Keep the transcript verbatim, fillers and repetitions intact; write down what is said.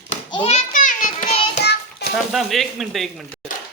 ह्या कानातले डॉक्टर. थांब थांब, एक मिनिट, एक मिनिट.